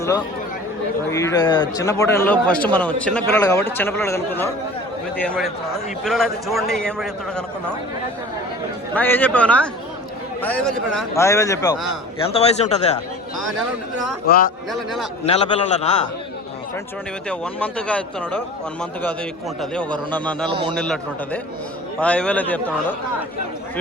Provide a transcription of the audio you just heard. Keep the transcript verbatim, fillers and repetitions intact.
ఈ చిన్న పొట్టేళ్ళు ఫస్ట్ మనం చిన్న పిల్లలు కాబట్టి చిన్న పిల్లలు కనుక్కుందాం. ఇవైతే ఏం రేట్ చెప్తున్నాడు ఈ పిల్లలు అయితే చూడండి, ఏం రేట్ చెప్తున్నాడో కనుక్కుందాం. నాకు ఏం చెప్పావునా? పదిహేను వేలు చెప్పావు. ఎంత వయసు ఉంటుందా? వా- నెల పిల్లలనా? ఫ్రెండ్స్ చూడండి, ఇవైతే వన్ మంత్గా చెప్తున్నాడు. వన్ మంత్ కాదు, ఎక్కువ ఉంటుంది. ఒక రెండున్నర నెలలు, మూడు నెలలు అట్లా ఉంటుంది. పదహైదు వేలు అయితే చెప్తున్నాడు.